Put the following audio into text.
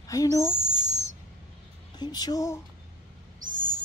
Are you not? Are you sure?